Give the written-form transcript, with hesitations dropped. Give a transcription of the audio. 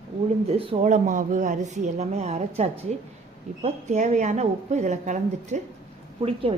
உளுந்து, சோள மாவு, அரிசி எல்லாமே அரைச்சாச்சு. இப்போ தேவையான உப்பு இதில் கலந்துட்டு புளிக்க.